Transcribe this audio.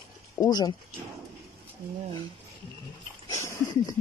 Ужин. Да.